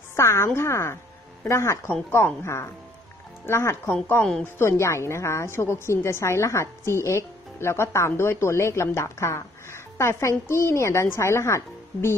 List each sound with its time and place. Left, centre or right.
0.1 s a woman's voice: left